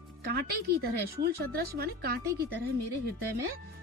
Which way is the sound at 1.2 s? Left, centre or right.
Right.